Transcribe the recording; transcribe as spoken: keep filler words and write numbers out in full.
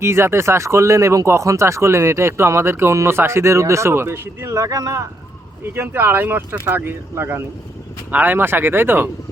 কি জাতে চাষ করলেন এবং কখন চাষ করলেন, এটা একটু আমাদেরকে অন্য চাষিদের উদ্দেশ্য বল। বেশি দিন লাগা না, এখান থেকে আড়াই মাসটা আগে লাগানি। আড়াই মাস আগে, তাই তো?